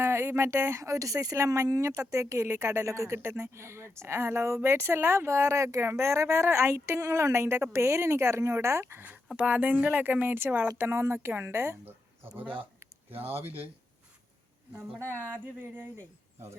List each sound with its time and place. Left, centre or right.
0.0 s a woman's voice: right
2.2 s a woman's voice: right
9.0 s a woman's voice: centre
15.0 s speech: left
15.5 s speech: right